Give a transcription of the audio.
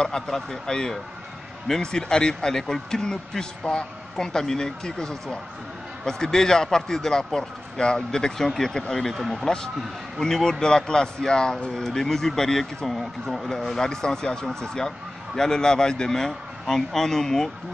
Attrapé ailleurs, même s'il arrive à l'école, qu'il ne puisse pas contaminer qui que ce soit. Parce que déjà, à partir de la porte, il y a une détection qui est faite avec les thermoflash. Au niveau de la classe, il y a les mesures barrières qui sont la distanciation sociale, il y a le lavage des mains. En un mot, tout.